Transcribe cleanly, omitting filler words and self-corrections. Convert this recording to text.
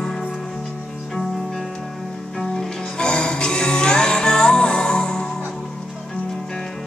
How could I know?